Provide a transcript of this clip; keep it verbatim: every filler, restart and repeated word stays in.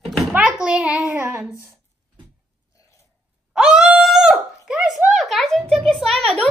Sparkly hands. Oh! Guys, look! Arjun took his slime out. Don't